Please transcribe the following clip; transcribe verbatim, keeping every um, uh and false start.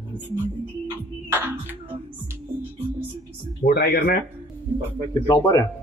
वो ट्राई करना है, प्रॉपर है।